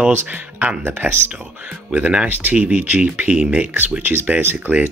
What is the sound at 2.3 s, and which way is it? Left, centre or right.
Speech, right.